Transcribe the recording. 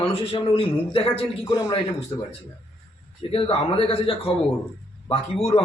মানুষের সামনে উনি মুখ দেখাচ্ছেন কি করে আমরা এটা বুঝতে পারছি না। সেখানে তো আমাদের কাছে যা খবর, বাকিবুর।